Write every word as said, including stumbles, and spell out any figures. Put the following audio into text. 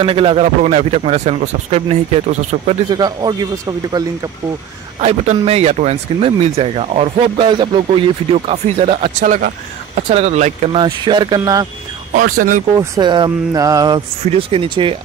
करने के लिए अगर आप लोगों ने अभी तक मेरा चैनल को सब्सक्राइब नहीं किया तो सब्सक्राइब कर दीजिएगा और गिवअवेज का वीडियो का लिंक आपको आई बटन में या तो एंड स्क्रीन में मिल जाएगा। और होप गाइस आप लोगों को ये वीडियो काफ़ी ज़्यादा अच्छा लगा। अच्छा लगा तो लाइक करना, शेयर करना और चैनल को वीडियोस के नीचे।